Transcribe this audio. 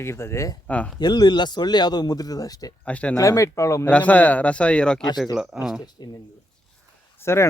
ಆಗಿರ್ತದೆ. ಎಲ್ಲೂ ಇಲ್ಲ, ಸೊಳ್ಳೆ ಯಾವುದೋ ಮುದ್ರಿರ್ತದೆ ಅಷ್ಟೇ. ಅಷ್ಟೇನಾ? Climate problem. ರಸ ರಸ ಇರೋ ಕೀಟಗಳು. ಅಷ್ಟೇ, ಇನ್ನೇನಿಲ್ಲ. ಸರಿ.